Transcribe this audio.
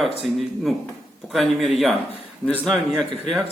Реакцій, ну, по крайней мере, я не знаю ніяких реакцій.